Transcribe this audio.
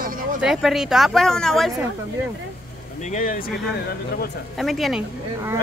Tres perritos. Ah, pues una bolsa. También ella dice que tiene, dale otra bolsa. También tiene.